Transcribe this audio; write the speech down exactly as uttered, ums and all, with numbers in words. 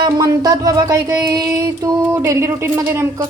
म्हणतात बाबा काही काही, तू डेली रुटीनमध्ये नेमकं.